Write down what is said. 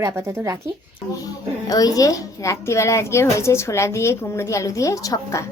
আপাতত রাখি। ওই যে রাত্রিবেলা আজকে হয়েছে ছোলা দিয়ে কুমড়ো দিয়ে আলু দিয়ে ছক্কা।